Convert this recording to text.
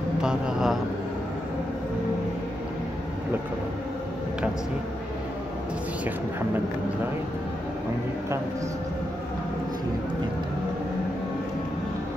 Para look around. You can see this is Sheikh Mohammed bin Zayed, only palace here in.